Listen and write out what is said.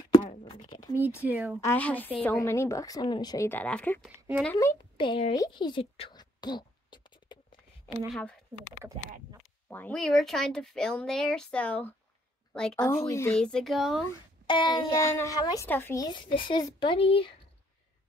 That was really good. Me too. I have so many books. I'm going to show you that after. And then I have my Berry. He's adorable. And I have my book up there. I don't know why. We were trying to film there, so like a few days ago. And then I have my stuffies. This is Buddy.